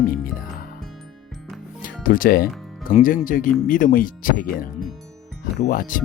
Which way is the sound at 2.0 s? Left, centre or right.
Left.